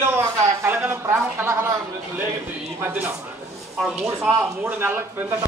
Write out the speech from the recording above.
ఒక కలకల ప్రేమ కలకల లేగింది ఈ మధ్యన. 3 నెలల క్రిందట.